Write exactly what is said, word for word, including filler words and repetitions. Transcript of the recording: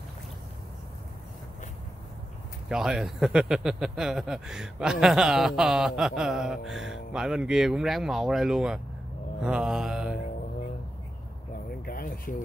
Trời ơi. Mãi bên kia cũng ráng mò đây luôn à. À. Cá là siêu.